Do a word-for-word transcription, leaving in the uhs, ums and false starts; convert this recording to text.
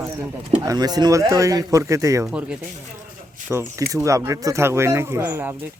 আর machine বলতে ওই four কেতে যাবো। ফোর কেতে। তো কিছু আপডেট তো থাকবেই নাকি? আপডেট।